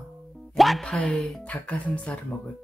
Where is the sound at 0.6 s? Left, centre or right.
Centre.